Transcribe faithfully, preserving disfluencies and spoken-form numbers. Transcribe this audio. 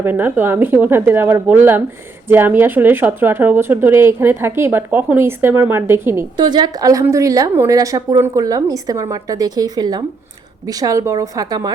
না। তো আমি ওনাদের আবার বললাম যে আমি আসলে সতেরো আঠারো বছর ধরে এখানে থাকি, বাট কখনো ইজতেমার মাঠ দেখিনি। তো যাক, আলহামদুলিল্লাহ, মনের আশা পূরণ করলাম, ইজতেমার মাঠটা দেখেই ফেললাম। বিশাল বড় ফাঁকা মাঠ।